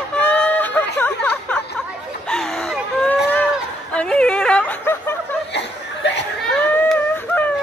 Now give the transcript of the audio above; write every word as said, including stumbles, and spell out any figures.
Ang hirap.